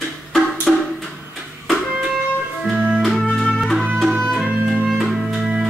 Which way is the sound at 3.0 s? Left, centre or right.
Centre.